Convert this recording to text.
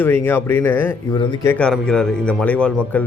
வைங்க அப்படின்னு இவர் வந்து கேட்க ஆரம்பிக்கிறாரு. இந்த மலைவாழ் மக்கள்.